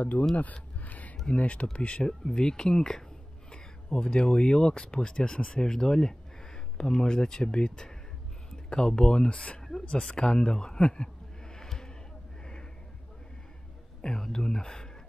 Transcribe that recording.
Dunav i nešto piše Viking. Ovdje u Ilok, spustio sam se još dolje, pa možda će biti kao bonus za skandal. Evo Dunav.